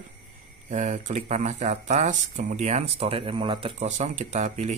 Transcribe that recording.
Klik panah ke atas, kemudian storage emulator kosong, kita pilih.